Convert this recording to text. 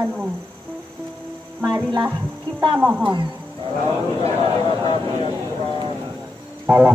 Marilah kita mohon. Allah.